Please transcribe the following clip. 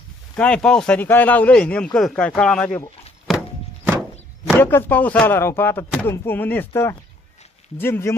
काय पावसाने काय लावलंय नेमकं काय कळाना बे. एकच पाऊस आला राव, आता तिथून नुसतं जिम जिम.